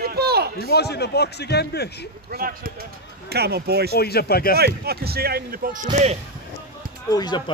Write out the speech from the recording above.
He was in the box again, Bish. Relax. Come on, boys. Oh, he's a bugger. Hey, I can see it ain't in the box from here. Oh, he's a bugger.